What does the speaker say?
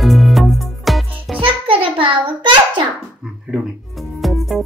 ಸಕ್ಕರೆ ಪಾವ ಪೇಚ. ಹಿಡುಣಿ.